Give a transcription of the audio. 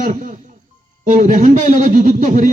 ও রেহান ভাই লগে যুক্ত করি।